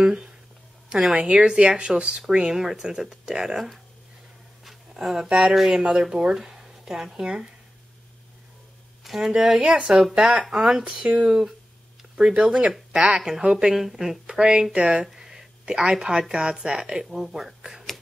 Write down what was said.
Anyway, here's the actual screen where it sends out the data. Battery and motherboard down here. And yeah, so back onto rebuilding it back and hoping and praying to the iPod gods that it will work.